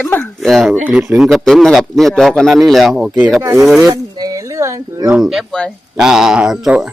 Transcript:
ลิตรหนึ่งก็เต็มนะครับเนี่ยจอขนาดนี้แล้วโอเคครับเอเวอเรสต์ เรื่องคือเราเก็บไว้ เจ้า